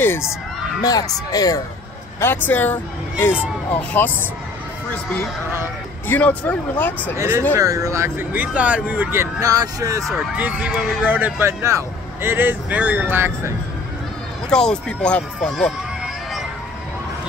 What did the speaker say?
Is Max Air. Max Air is a Huss Frisbee. You know, it's very relaxing, It is very relaxing. We thought we would get nauseous or dizzy when we rode it, but no, it is very relaxing. Look at all those people having fun. Look.